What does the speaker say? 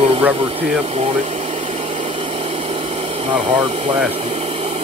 Little rubber tip on it, not hard plastic.